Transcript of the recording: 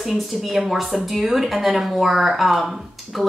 Seems to be a more subdued and then a more